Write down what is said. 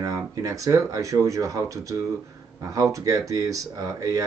In Excel, I showed you how to get this AI.